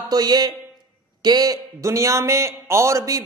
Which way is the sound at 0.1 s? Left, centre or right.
Right.